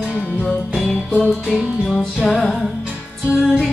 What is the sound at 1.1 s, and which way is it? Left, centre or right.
Music, left.